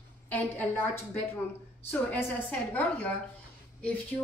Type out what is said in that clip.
and a large bedroom. So as I said earlier, if you